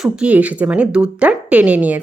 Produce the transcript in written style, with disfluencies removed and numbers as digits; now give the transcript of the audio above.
শুকিয়ে এসেছে, মানে দুধটা টেনে নিয়েছে।